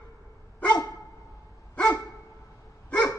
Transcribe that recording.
(no speech)